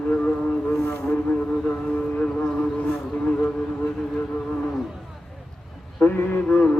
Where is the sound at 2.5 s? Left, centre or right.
Left.